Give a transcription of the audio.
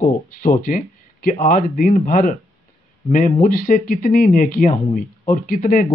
को सोचें कि आज दिन भर में मुझसे कितनी नेकियां हुई और कितने।